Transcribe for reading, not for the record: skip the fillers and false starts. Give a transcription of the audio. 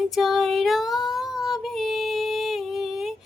জয় রবে।